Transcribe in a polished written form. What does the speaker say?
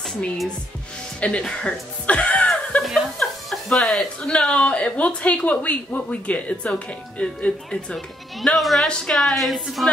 Sneeze, and it hurts. Yeah. But no, we'll take what we get. It's okay. It's okay. No rush, guys. It's